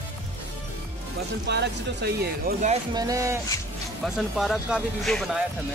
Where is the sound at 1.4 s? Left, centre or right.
Right.